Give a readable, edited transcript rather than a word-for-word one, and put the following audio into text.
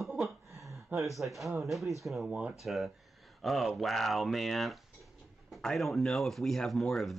I was like, oh, nobody's going to want to. Oh, wow, man. I don't know if we have more of